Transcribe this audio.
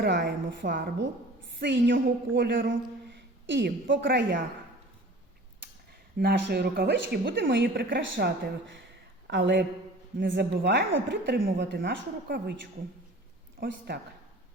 Набираємо фарбу синього кольору і по краях нашої рукавички будемо її прикрашати. Але не забуваємо притримувати нашу рукавичку. Ось так.